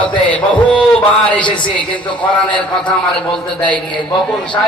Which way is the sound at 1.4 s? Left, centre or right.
Left.